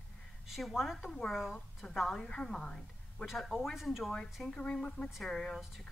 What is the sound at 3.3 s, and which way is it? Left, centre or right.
Speech, centre.